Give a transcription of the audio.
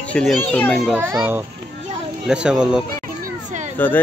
Chilean flamingo. So let's have a look. So there.